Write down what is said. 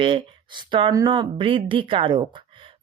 স্তন্য বৃদ্ধিকারক।